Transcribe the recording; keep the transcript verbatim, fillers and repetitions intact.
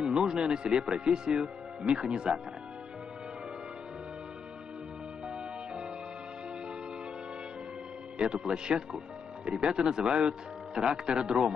Нужную на селе профессию механизатора. Эту площадку ребята называют трактородромом.